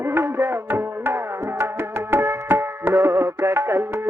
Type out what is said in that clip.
లోక.